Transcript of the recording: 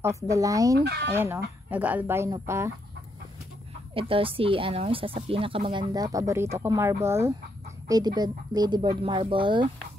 Off the line. Ayan oh, nag-albino pa. Ito si ano, isa sa pinakamaganda, paborito ko, marble. Ladybird marble.